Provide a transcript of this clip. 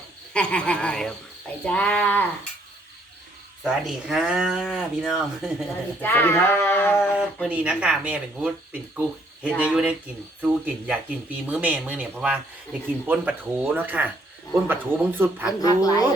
ไปครับ ไปจ้า สวัสดีค่ะพี่น้อง สวัสดีจ้า สวัสดีครับ มื้อนี้นะคะแม่เป็นผู้เป็นกุ๊กเฮ็ดได้อยู่ได้กินสู้กินอยากกินฝีมือแม่มื้อเนี่ยเพราะว่าอยากกินป่นปลาทูเนาะค่ะป่นปลาทูบงสุดผัก เป็นผักหลาย